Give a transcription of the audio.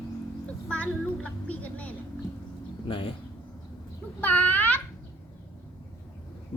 ลูกบาสหรือลูกรักบี้กันแน่เนี่ย ไหน ลูกบาส